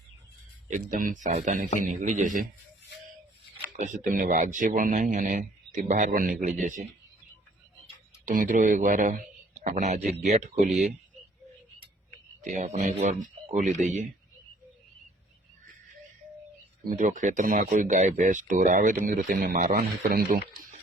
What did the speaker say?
એકદમ સાવધાનીથી નીકળી જશે, કશું તેમને વાગશે પણ નહીં અને તે બહાર પણ નીકળી જશે. તો મિત્રો, એકવાર આપણે આજે ગેટ ખોલીએ, તે આપણે એકવાર ખોલી દઈએ. મિત્રો, ખેતરમાં કોઈ ગાય, ભેંસ, ઢોર આવે તો મિત્રો તેમને મારવા નહીં, પરંતુ